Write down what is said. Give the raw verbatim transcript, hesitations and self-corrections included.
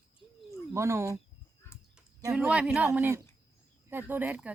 บ่หนู รวยๆพี่น้องมานี่ แต่ตัวเด็ดก็